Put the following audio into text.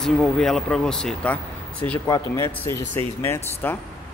Desenvolver ela para você, tá? Seja 4 metros, seja 6 metros, tá?